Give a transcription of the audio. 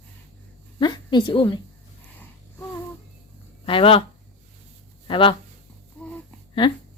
มา แม่สิอุ้มนี่ ไปบ่ ไปบ่ ฮะ